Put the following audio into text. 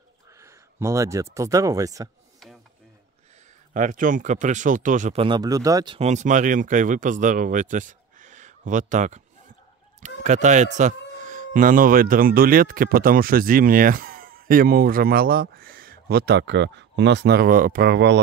Молодец, поздоровайся. Артемка пришел тоже понаблюдать. Он с Маринкой, вы поздоровайтесь. Вот так. Катается на новой драндулетке, потому что зимняя ему уже мала. Вот так. У нас прорвало.